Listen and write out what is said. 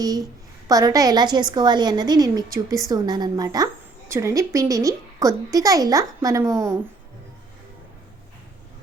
పరోటా ఎలా చేసుకోవాలి అన్నది నేను మీకు చూపిస్తూ ఉన్నాను అనమాట. చూడండి, పిండిని కొద్దిగా ఇలా మనము.